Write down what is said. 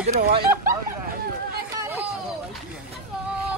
Didn't want you to call me that anyway.